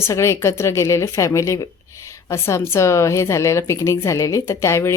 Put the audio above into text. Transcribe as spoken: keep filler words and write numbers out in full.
सगळे एकत्र गेलेले फॅमिली, असं आमचं हे झालेलं, पिकनिक झालेली. तर त्यावेळी.